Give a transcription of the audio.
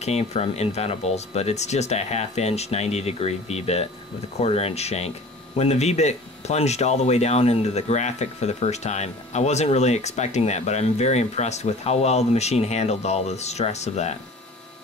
Came from Inventables, but it's just a half-inch 90-degree V-bit with a quarter-inch shank. When the V-bit plunged all the way down into the graphic for the first time, I wasn't really expecting that, but I'm very impressed with how well the machine handled all the stress of that.